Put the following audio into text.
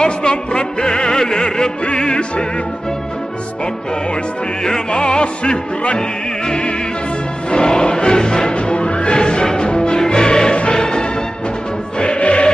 Каждом пропеллере дышит спокойствие наших границ. Дышит, дышит и дышит.